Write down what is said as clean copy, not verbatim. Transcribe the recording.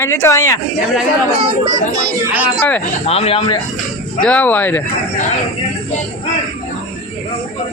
લીધો અહીંયા. આવે. આમ રે, આમ રે. જો આવો આય રે.